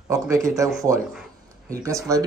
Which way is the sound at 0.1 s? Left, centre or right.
Centre.